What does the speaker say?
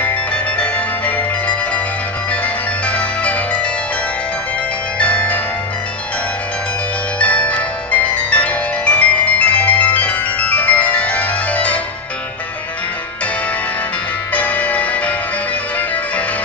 (no speech)